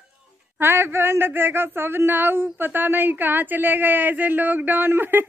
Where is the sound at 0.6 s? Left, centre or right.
Right.